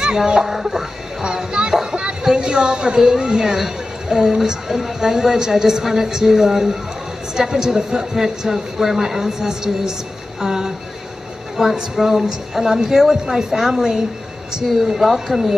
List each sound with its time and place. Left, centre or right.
0.0 s a woman's voice: right
1.2 s speech: right
1.7 s a sound: right
3.1 s speech: right
3.4 s a woman's voice: centre
15.0 s a woman's voice: centre